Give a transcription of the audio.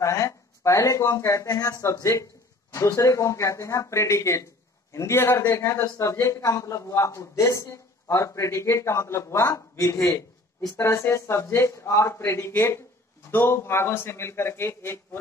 है। पहले को हम कहते हैं सब्जेक्ट, दूसरे को हम कहते हैं प्रेडिकेट। हिंदी अगर देखें तो सब्जेक्ट का मतलब हुआ उद्देश्य और प्रेडिकेट का मतलब हुआ विधेय। इस तरह से सब्जेक्ट और प्रेडिकेट दो भागों से मिलकर के एक पूरे।